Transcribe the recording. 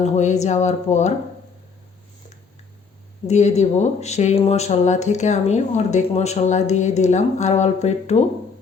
হয়ে যাওয়ার পর দিয়ে দিব সেই মশলা থেকে আমি অর্ধেক মশলা দিয়ে দিলাম, আর অল্প একটু।